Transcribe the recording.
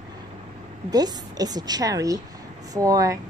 This is a cherry for